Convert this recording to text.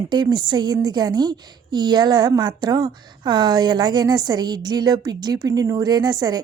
అంటే మిస్ అయ్యింది. కానీ ఇవాళ మాత్రం ఎలాగైనా సరే ఇడ్లీలో ఇడ్లీ పిండి నూరైనా సరే.